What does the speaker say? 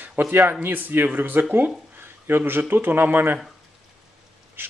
От я ніс її в рюкзаку, і от вже тут вона в мене.